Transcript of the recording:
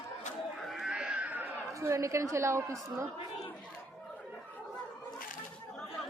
చూడండి ఇక్కడ నుంచి ఎలా అవుపిస్తుందో.